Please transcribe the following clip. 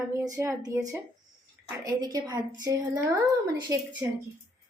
নামিয়েছে আর দিয়েছে। আর এদিকে ভাজছে হলো, মানে সেকছে আর কি।